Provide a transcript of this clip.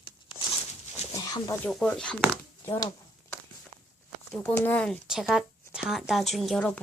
네, 한번 요걸 한번 열어볼게요. 요거는 제가 다 나중에 열어볼게요.